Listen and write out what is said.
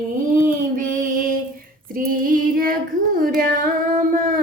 నీవే శ్రీ రఘురామ.